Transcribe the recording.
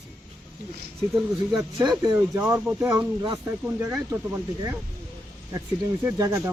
শীতলকুচি যাচ্ছে, তো ওই যাওয়ার পথে এখন রাস্তায় কোন জায়গায় টোটো পাল্টিকে অ্যাক্সিডেন্ট হয়েছে, জায়গাটা।